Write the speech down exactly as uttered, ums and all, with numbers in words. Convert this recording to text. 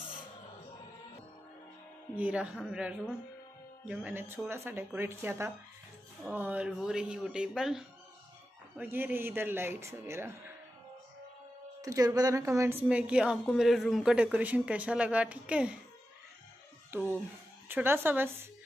ये रहा मेरा रूम जो मैंने थोड़ा सा डेकोरेट किया था, और वो रही वो टेबल, और ये रही इधर लाइट्स वगैरह। तो ज़रूर बताना कमेंट्स में कि आपको मेरे रूम का डेकोरेशन कैसा लगा, ठीक है। तो छोटा सा बस।